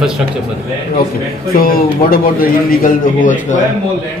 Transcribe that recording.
Infrastructure for that. Okay. So what about the illegal who was Acquire more land.